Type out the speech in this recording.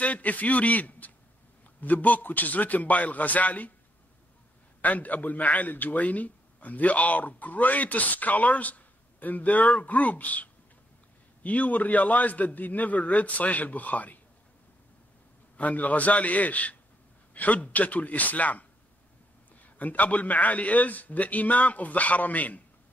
Said if you read the book which is written by Al-Ghazali and Abu al-Ma'ali al-Juwayni, and they are great scholars in their groups, you will realize that they never read Sahih al-Bukhari. And Al-Ghazali إيش؟ Hujjatul Islam. And Abu al-Ma'ali is the Imam of the Haramain.